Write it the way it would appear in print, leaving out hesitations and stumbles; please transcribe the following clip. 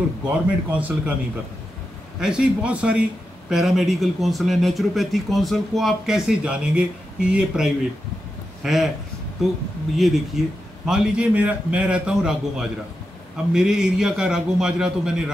और government council का नहीं पता। ऐसे ही बहुत सारी पैरामेडिकल काउंसिल है, नेचुरोपैथी काउंसिल को आप कैसे जानेंगे कि ये प्राइवेट है? तो ये देखिए, मान लीजिए मैं रहता हूँ रागो माजरा। अब मेरे एरिया का रागो माजरा तो मैंने।